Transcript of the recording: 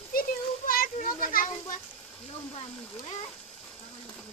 Sisi umbwa tuloka umbwa. Umbwa ya Mungu wewe.